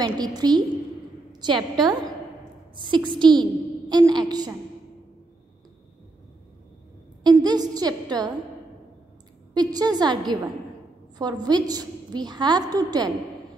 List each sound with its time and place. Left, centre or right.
0.0 s a woman's voice: centre
7.2 s a woman's voice: centre
9.5 s a woman's voice: centre